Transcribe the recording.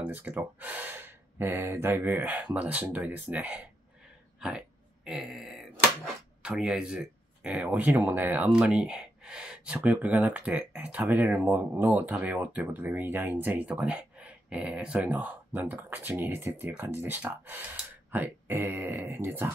んですけど、だいぶまだしんどいですね。はい。とりあえず、お昼もね、あんまり食欲がなくて、食べれるものを食べようということで、ウィダインゼリーとかね、そういうのをなんとか口に入れてっていう感じでした。はい。熱